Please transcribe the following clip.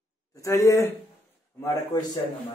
तो चलिए हमारा क्वेश्चन।